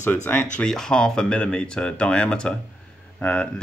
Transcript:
So it's actually half a millimeter diameter.